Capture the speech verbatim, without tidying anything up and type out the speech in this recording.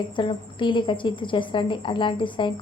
వ్యక్తులను తేలిక చిత్తు చేస్తారండి. అలాంటి.